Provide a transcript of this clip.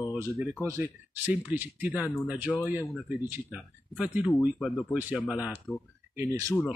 Delle cose semplici ti danno una gioia e una felicità. Infatti lui, quando poi si è ammalato e nessuno